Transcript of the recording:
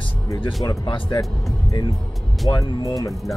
We're just going to pass that in one moment now.